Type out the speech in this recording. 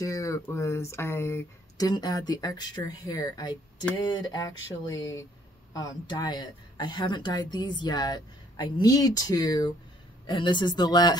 Do was I didn't add the extra hair. I did actually dye it. I haven't dyed these yet. I need to, and this is the